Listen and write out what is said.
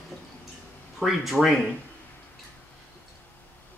Pre-drain.